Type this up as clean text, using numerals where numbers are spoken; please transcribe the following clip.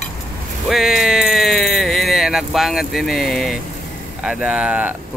Wih, ini enak banget ini. Ada.